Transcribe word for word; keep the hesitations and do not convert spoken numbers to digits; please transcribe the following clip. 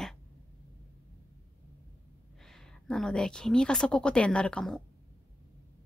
なので、君が底固定になるかも。